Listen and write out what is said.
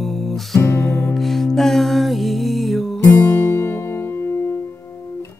恐れないよ。